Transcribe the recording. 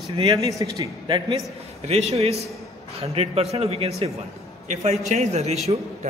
Nearly 60. That means ratio is 100% or we can say 1. If I change the ratio,